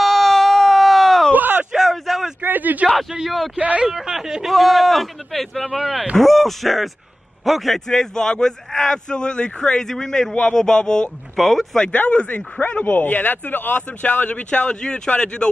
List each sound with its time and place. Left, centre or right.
0.0 s a sound: centre
1.3 s a sound: right
1.9 s a sound: centre
2.4 s speech: right
3.5 s speech: right
3.9 s speech: centre
4.5 s speech: centre
7.9 s a man's voice: centre
9.8 s a man's voice: centre
11.3 s speech: centre
11.9 s speech: left
14.5 s speech: left